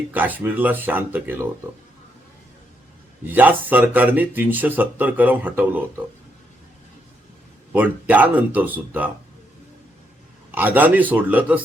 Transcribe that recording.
काश्मीरला शांत केलं होतं. याच सरकारने 370 कलम हटवलं होतं. पण त्यानंतर सुद्धा अदानी सोडलं तर.